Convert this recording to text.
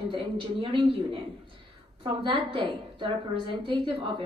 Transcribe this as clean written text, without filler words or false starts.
In the Engineering Union. From that day, the representative of